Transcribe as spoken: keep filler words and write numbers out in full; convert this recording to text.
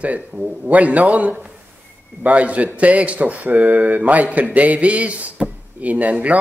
Well known by the text of uh, Michael Davis in England.